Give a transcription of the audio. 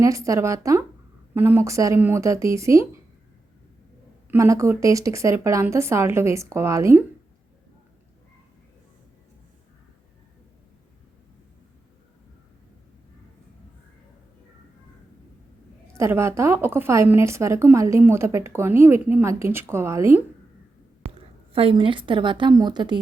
Minutes తర్వాత మనం ఒకసారి మూత తీసి మనకు టేస్ట్కి సరిపడంత సాల్ట్ వేసుకోవాలి. తర్వాత ఒక 5 మినిట్స్ వరకు మళ్ళీ మూత పెట్టుకొని వీటిని మగ్గించుకోవాలి. 5 మినిట్స్ తర్వాత మూత తీసి.